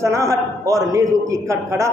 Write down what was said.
सनाहट और नेज़ों की खड़खड़ाहट।